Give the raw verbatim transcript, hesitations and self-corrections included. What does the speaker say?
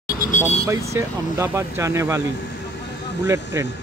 बम्बई से अहमदाबाद जाने वाली बुलेट ट्रेन।